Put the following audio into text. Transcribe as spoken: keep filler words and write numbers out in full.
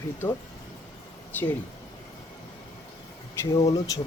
ভিতর চেরি। সেও হলো ছোট।